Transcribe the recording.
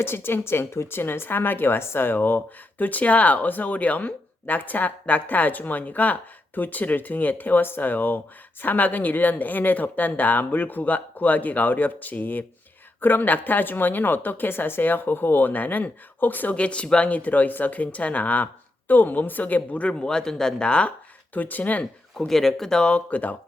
쨍쨍 도치는 사막에 왔어요. 도치야, 어서 오렴. 낙타 아주머니가 도치를 등에 태웠어요. 사막은 1년 내내 덥단다. 물 구하기가 어렵지. 그럼 낙타 아주머니는 어떻게 사세요? 호호, 나는 혹 속에 지방이 들어있어 괜찮아. 또 몸속에 물을 모아둔단다. 도치는 고개를 끄덕끄덕.